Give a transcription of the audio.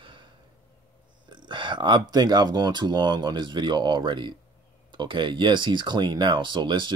I think I've gone too long on this video already. Okay, yes, he's clean now, so let's